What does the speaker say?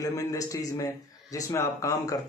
Film industries में जिसमें आप काम करते।